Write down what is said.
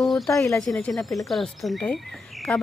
ఇలా చిన్న చిన్న పిలకలు వస్తుంటాయి. కాబట్టి.